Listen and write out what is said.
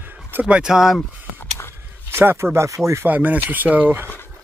Took my time, sat for about 45 minutes or so.